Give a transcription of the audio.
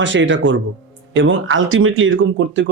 মাসে এটা করব। এবং আলটিমেটলি এরকম করতে।